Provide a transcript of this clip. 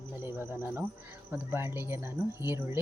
ಆದಮೇಲೆ ಇವಾಗ ನಾನು ಒಂದು ಬಾಣಲಿಗೆ ನಾನು ಈರುಳ್ಳಿ.